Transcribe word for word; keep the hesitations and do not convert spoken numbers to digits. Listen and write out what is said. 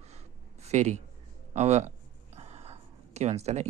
फेरि अब के भन्छ त्यसलाई?